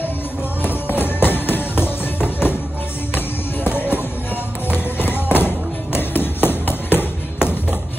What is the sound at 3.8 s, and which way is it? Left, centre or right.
Music, left.